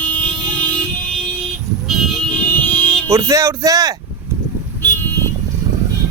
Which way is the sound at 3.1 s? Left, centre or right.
Right.